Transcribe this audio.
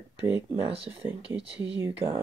Big, massive thank you to you guys.